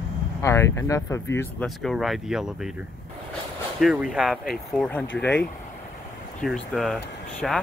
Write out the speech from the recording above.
All right, enough of views. Let's go ride the elevator. Here we have a 400A. Here's the shaft.